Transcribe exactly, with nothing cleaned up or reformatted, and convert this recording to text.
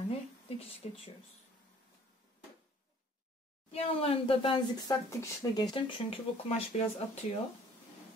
Dikiş geçiyoruz. Yanlarında ben zikzak dikişle geçtim çünkü bu kumaş biraz atıyor.